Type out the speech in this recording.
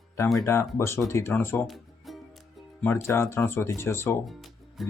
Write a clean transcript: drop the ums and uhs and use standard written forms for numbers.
ટામેટાં 200થી 300, મરચાં 300થી 600.